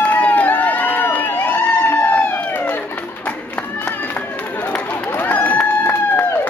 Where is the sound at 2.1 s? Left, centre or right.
Left.